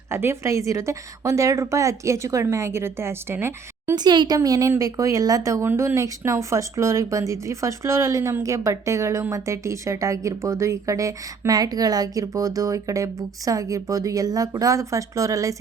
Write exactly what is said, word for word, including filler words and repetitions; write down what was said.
ಅದೇ ಪ್ರೈಸ್ ಇರುತ್ತೆ, ಒಂದೆರಡು ರೂಪಾಯಿ ಹೆಚ್ಚು ಕಡಿಮೆ ಆಗಿರುತ್ತೆ ಅಷ್ಟೇ. ದಿನಸಿ ಐಟಮ್ ಏನೇನು ಬೇಕೋ ಎಲ್ಲ ತೊಗೊಂಡು ನೆಕ್ಸ್ಟ್ ನಾವು ಫಸ್ಟ್ ಫ್ಲೋರಿಗೆ ಬಂದಿದ್ವಿ. ಫಸ್ಟ್ ಫ್ಲೋರಲ್ಲಿ ನಮಗೆ ಬಟ್ಟೆಗಳು ಮತ್ತು ಟೀ ಶರ್ಟ್ ಆಗಿರ್ಬೋದು, ಈ ಕಡೆ ಮ್ಯಾಟ್ಗಳಾಗಿರ್ಬೋದು, ಈ ಕಡೆ ಬುಕ್ಸ್ ಆಗಿರ್ಬೋದು, ಎಲ್ಲ ಕೂಡ ಫಸ್ಟ್ ಫ್ಲೋರಲ್ಲೇ.